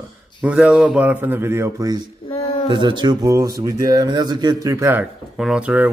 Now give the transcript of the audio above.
Move that little bottle from the video, please. No. There's the two pools. We did. I mean, that's a good 3-pack. One ultra rare.